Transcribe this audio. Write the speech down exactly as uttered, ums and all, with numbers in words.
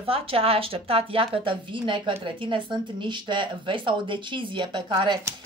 Ce ai așteptat, iată vine către tine, sunt niște vești sau o decizie pe care